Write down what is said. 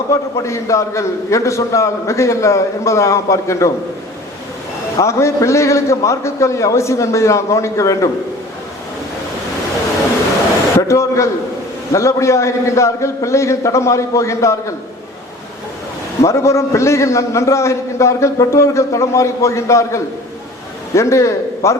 காப்பாற்றப்படுகின்றார்கள் என்று சொன்னால் மிகையல்ல என்பதாக பார்க்கின்றோம். ஆகவே பிள்ளைகளுக்கு மார்க்கக்கல்வி அவசியம் என்பதை நாம் கவனிக்க வேண்டும். பெற்றோர்கள் நல்லபடியாக இருக்கின்றார்கள், பிள்ளைகள் தடமாறி போகின்றார்கள். மறுபுறம் பிள்ளைகள் நன்றாக இருக்கின்றார்கள், பெற்றோர்கள் தடமாறி போகின்றார்கள் என்று.